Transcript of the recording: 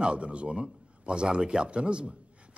Aldınız onu? Pazarlık yaptınız mı?